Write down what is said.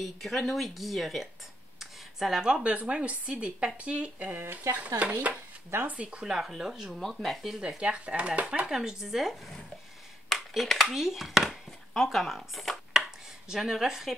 Grenouilles guillerettes. Vous allez avoir besoin aussi des papiers cartonnés dans ces couleurs-là. Je vous montre ma pile de cartes à la fin, comme je disais. Et puis, on commence. Je ne referai